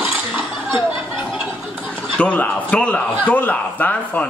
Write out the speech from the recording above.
Don't laugh, don't laugh, don't laugh. That ain't funny.